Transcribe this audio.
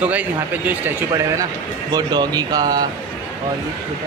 तो गाइस यहाँ पे जो स्टैचू पड़े हुए हैं ना, वो डॉगी का और ये छोटा।